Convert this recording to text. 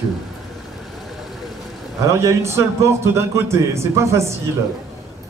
Alors il y a une seule porte d'un côté, c'est pas facile.